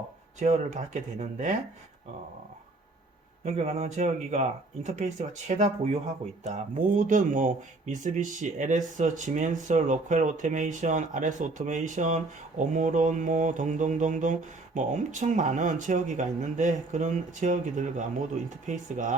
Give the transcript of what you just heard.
제어를 받게 되는데 연결 가능한 제어기가 인터페이스가 최다 보유하고 있다. 모든 뭐 미쓰비시, LS, 지멘스, 로크웰 오토메이션, RS 오토메이션, 오므론 뭐 등등등등 뭐 엄청 많은 제어기가 있는데 그런 제어기들과 모두 인터페이스가